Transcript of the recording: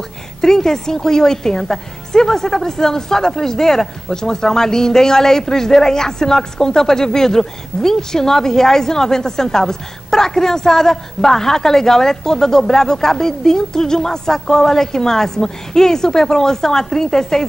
R$ 35,80. Se você está precisando só da frigideira, vou te mostrar uma linda, hein? Olha aí, frigideira em aço inox com tampa de vidro, R$ 29,90. Pra criançada, barraca legal, ela é toda dobrável, cabe dentro de uma sacola, olha que máximo. E em super promoção a R$ 36.